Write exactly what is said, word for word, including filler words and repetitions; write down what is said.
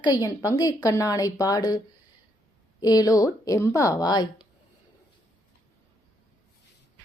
கையன் பங்கை கண்ணானைப் பாடு ஏலோர் எம்பாவாய்.